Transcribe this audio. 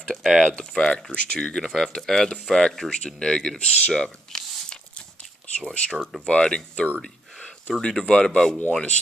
To add the factors to. You're going to have to add the factors to negative 7. So I start dividing 30. 30 divided by 1 is